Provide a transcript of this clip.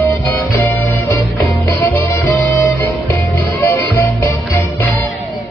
(no speech)